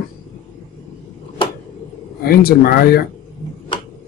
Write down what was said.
هينزل معايا.